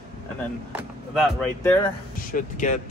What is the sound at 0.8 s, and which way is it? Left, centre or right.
Speech, centre.